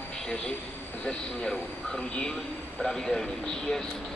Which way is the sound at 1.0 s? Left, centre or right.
Centre.